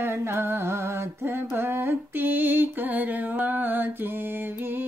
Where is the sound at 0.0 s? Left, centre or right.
Right.